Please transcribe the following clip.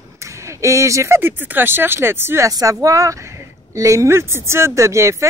Et j'ai fait des petites recherches là-dessus, à savoir les multitudes de bienfaits.